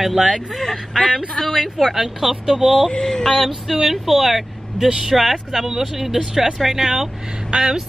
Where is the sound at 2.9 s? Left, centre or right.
Centre.